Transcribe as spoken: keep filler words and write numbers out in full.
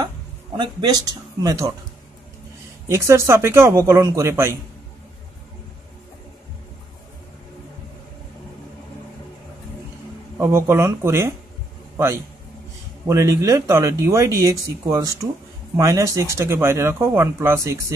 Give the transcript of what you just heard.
অনেক best method. এক্সের সাপেক্ষে অবকলন করে পাই, অবকলন করে পাই বলে লিখলে তাহলে dy dx equals to minus এক্সটাকে বাইরে রাখো, one plus x.